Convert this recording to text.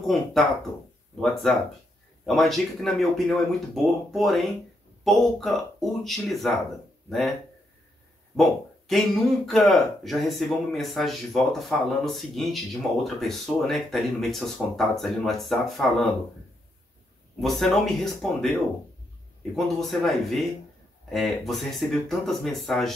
Contato no WhatsApp. É uma dica que, na minha opinião, é muito boa, porém pouca utilizada, né? Bom, quem nunca já recebeu uma mensagem de volta falando o seguinte, de uma outra pessoa, né, que está ali no meio de seus contatos ali no WhatsApp, falando: você não me respondeu. E quando você vai ver, você recebeu tantas mensagens.